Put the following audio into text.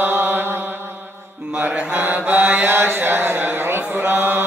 مرحبا يا شهر الغفران.